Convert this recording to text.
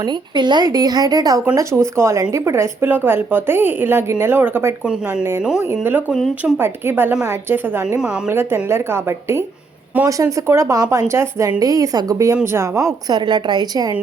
పిల్లలు డీహైడ్రేట్ అవ్వకుండా చూసుకోవాలండి. ఇప్పుడు రెసిపీలోకి వెళ్ళిపోతే ఇలా గిన్నెలో ఉడకపెట్టుకుంటున్నాను నేను. ఇందులో కొంచెం పటికి బెల్లం యాడ్ చేసేదాన్ని, మామూలుగా తినలేరు కాబట్టి. మోషన్స్ కూడా బాగా పనిచేస్తుందండి ఈ సగ్గుబియ్యం జావా. ఒకసారి ఇలా ట్రై చేయండి.